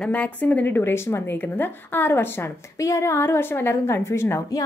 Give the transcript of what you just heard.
Maximum ഇതിന്റെ duration വന്നേക്കുന്നത് 6 വർഷമാണ്. അപ്പോൾ ഈ ഒരു 6 വർഷം എല്ലാവർക്കും കൺഫ്യൂഷൻ ആവും. ഈ